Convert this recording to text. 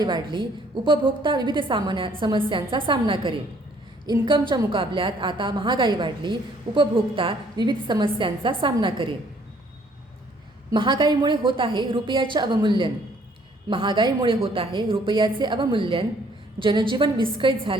वाढली, उपभोक्ता विविध समस्यांचा सामना करे. इन्कमच्या मुकाबल्यात आता महागाई वाढली, उपभोक्ता विविध समस्यांचा सामना करे. महागाईमुळे होत आहे रुपयाचे अवमूल्यन. महागाईमुळे होत आहे रुपयाचे अवमूल्यन. जनजीवन विस्कळीत झाले.